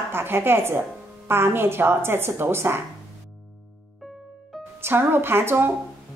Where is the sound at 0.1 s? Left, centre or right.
Right.